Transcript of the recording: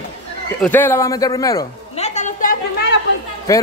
¿Ustedes la van a meter primero? Métanla ustedes primero, pues.